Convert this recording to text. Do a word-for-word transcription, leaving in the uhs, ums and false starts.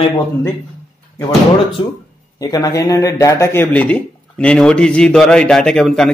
అయిపోతుంది. ఇప్పుడు చూడొచ్చు, ఇక్కడ నాకు ఏంటంటే డేటా కేబుల్ ఇది. నేను ఓటీజీ ద్వారా ఈ data cable connect.